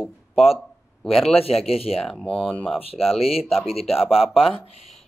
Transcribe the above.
Support wireless ya guys ya. Mohon maaf sekali, tapi tidak apa-apa.